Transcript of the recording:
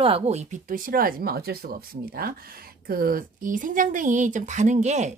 싫어하고 이 빛도 싫어하지만 어쩔 수가 없습니다. 이 생장등이 좀 다는 게.